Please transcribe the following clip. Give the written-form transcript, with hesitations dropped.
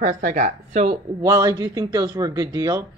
Press I got. So while I do think those were a good deal,